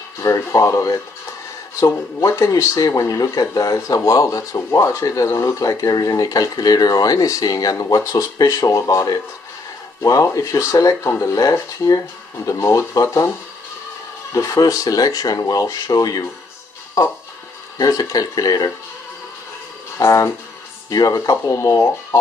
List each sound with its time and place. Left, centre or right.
0.2 s speech: left
7.7 s speech: left
14.3 s speech: left
17.7 s speech: left
20.0 s speech: left